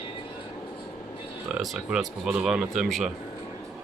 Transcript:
To jest akurat spowodowane tym, że